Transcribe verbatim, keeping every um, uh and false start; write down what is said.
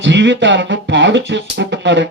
జీవితాలను పాడు చేసుకుంటున్నారు.